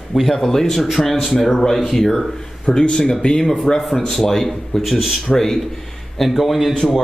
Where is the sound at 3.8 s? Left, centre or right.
Centre.